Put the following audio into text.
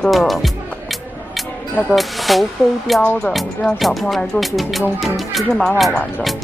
那个投飞镖的，我就让小朋友来做学习中心，其实蛮好玩的。